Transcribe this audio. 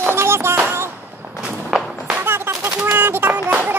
New Year guys. Semoga kita sukses semua di tahun.